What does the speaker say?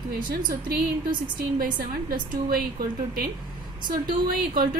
Equation. So 3 into 16 by 7 plus 2y equal to 10. So 2y equal to